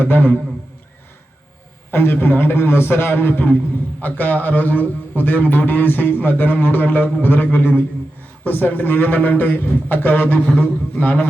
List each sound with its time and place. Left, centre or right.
0.0 s a man's voice: left
1.9 s a man's voice: left
10.9 s a sound: left